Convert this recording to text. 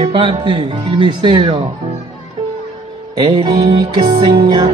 Parte il mistero. È lì che segna.